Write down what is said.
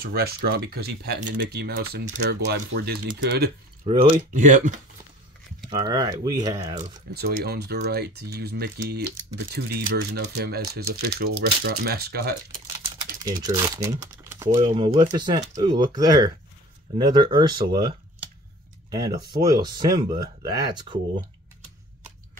Restaurant because he patented Mickey Mouse in Paraguay before Disney could. Really? Yep. All right, we have... And so he owns the right to use Mickey, the 2D version of him, as his official restaurant mascot. Interesting. Foil Maleficent. Ooh, look there. Another Ursula. And a foil Simba. That's cool.